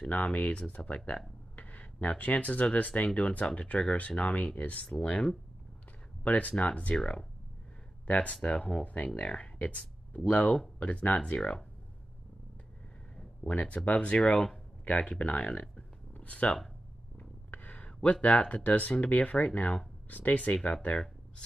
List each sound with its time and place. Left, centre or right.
0.1 s speech: left
4.9 s speech: left
6.2 s speech: left
8.1 s speech: left
13.1 s a sound: centre
13.5 s speech: left
14.2 s speech: left
15.4 s speech: left
16.2 s speech: left
17.2 s a sound: left
18.1 s speech: left